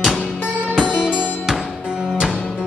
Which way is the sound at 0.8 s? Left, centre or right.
Centre.